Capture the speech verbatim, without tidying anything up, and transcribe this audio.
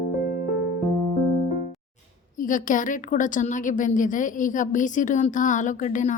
ಈಗ ಕ್ಯಾರೆಟ್ ಕೂಡ ಚೆನ್ನಾಗಿ ಬೆಂದಿದೆ. ಈಗ ಬೇಯಿಸಿರುವಂತಹ ಆಲೂಗಡ್ಡೆನ.